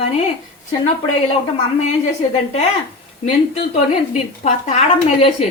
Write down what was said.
కానీ చిన్నప్పుడే ఇలా ఉంటే మా అమ్మ ఏం చేసేదంటే మెంతులతోనే తాడం మీద వేసేది.